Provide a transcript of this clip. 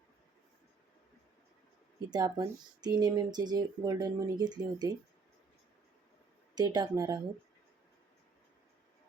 इथं आपण 3 mmचे जे गोल्डन मणी घेतले होते ते टाकणार आहोत.